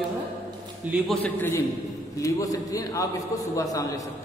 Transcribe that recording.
है लीवोसिट्रिजिन। लीवोसिट्रिजिन आप इसको सुबह शाम ले सकते हैं।